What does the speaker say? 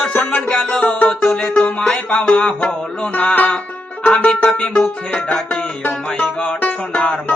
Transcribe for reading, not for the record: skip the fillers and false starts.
সম্মান গেল চলে, তোমায় পাওয়া হলো না। আমি পাপি মুখে ডাকি ও মাই গড সোনার।